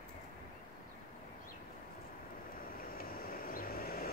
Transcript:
(no speech)